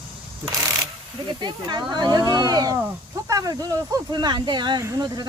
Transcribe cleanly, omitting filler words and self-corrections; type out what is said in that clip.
이렇게 빼고 나서 여기 톱밥을 눈으로 후 불면 안 돼요. 눈으로 들어가.